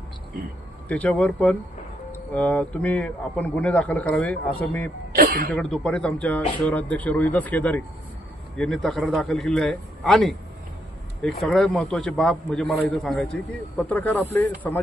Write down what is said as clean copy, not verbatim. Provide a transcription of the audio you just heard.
त्याच्यावर पण आपण गुन्हे दाखल करावे असं मी तुमच्याकडे दुपारीच आमच्या शहर अध्यक्ष रोहिदास केदारी यांनी तक्रार दाखल केली आहे. आणि एक सगळ्यात महत्त्वाची बाब म्हणजे मला इथं सांगायची की पत्रकार आपले समाज.